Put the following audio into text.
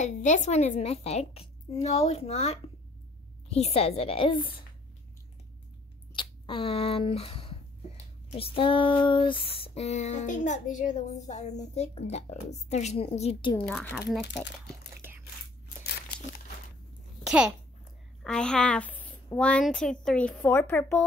This one is mythic. No, it's not. He says it is. There's those and I think that these are the ones that are mythic. Those. You do not have mythic. Okay. I have 1, 2, 3, 4 purple.